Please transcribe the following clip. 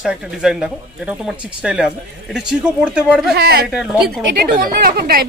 একটা ডিজাইন দেখো, এটাও তোমার চিক স্টাইলে আসবে, এটা চিকও পড়তে পারবে, আর এটা লং করে এটা একটু অন্যরকম টাইপ।